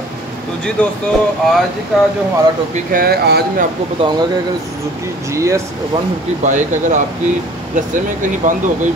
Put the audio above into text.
तो जी दोस्तों, आज का जो हमारा टॉपिक है, आज मैं आपको बताऊंगा कि अगर सुजुकी GS 150 bike अगर आपकी रास्ते में कहीं बंद हो गई।